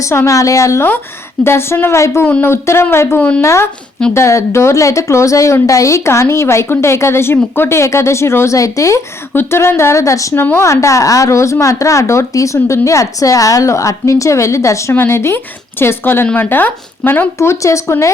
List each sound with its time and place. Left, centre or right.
0.0 s a woman's voice: left
1.5 s a woman's voice: left
3.2 s speech: centre
3.4 s a woman's voice: left
8.5 s a woman's voice: left
9.3 s a woman's voice: left
10.3 s a woman's voice: left
10.7 s a woman's voice: left
17.3 s a woman's voice: left